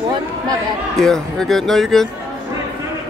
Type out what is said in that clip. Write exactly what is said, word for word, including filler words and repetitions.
One, my bad. Yeah, you're good. No, you're good.